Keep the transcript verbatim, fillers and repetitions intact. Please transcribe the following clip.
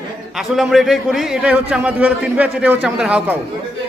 আসলে আমরা এটাই করি, এটাই হচ্ছে আমার দু হাজার তিন ব্যাচ, এটাই হচ্ছে আমাদের হাউকাউ।